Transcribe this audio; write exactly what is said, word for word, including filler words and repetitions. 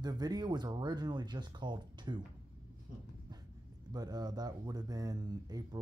The video was originally just called Two, but uh, that would have been April.